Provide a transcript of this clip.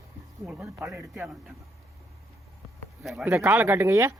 உங்களுக்கு வந்து பல்ல எடுத்தே ஆகணுட்டாங்க. இந்த காலை காட்டுங்க ஐயா.